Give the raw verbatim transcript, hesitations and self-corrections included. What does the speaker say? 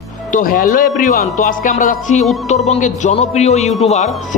তো hello everyone, তো আজকে আমরা যাচ্ছি উত্তরবঙ্গের জনপ্রিয় ইউটিউবার।